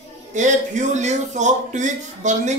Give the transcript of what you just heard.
A few leaves of twigs burning.